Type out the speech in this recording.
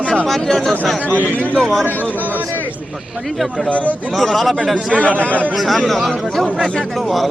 ఇంట్లో వారం రోజులు ఉన్నారు సార్. ఎక్కడ? వాళ్ళ ఇంట్లో వారం.